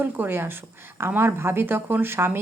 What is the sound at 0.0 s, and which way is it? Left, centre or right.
A woman's voice, right.